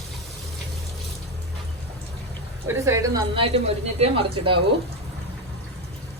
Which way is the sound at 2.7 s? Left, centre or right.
Centre.